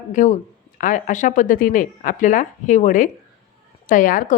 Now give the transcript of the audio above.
घेऊन अशा पद्धतीने आपल्याला हे वडे तयार.